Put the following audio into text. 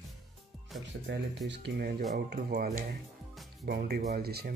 सबसे पहले तो इसकी मैं जो आउटर वॉल है, बाउंड्री वॉल जिसे हम